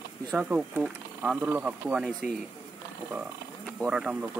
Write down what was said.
విశాఖ ఉక్కు ఆంధ్రుల హక్కు అనేసి ఒక పోరాటంలో.